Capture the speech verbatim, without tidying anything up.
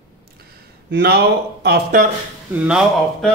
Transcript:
Now after now after.